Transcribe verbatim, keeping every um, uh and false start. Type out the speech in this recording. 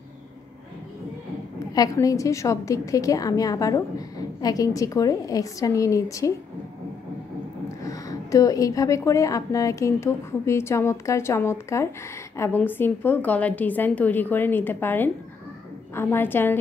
এখন এই যে সব দিক থেকে আমি আবারও এক ইঞ্চি করে এক্সট্রা নিয়ে নিচ্ছি। তো এইভাবে করে আপনারা কিন্তু খুবই চমৎকার চমৎকার এবং সিম্পল গলার ডিজাইন তৈরি করে নিতে পারেন। আমার চ্যানেল।